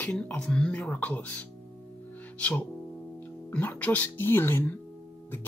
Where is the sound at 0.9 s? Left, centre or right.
Left.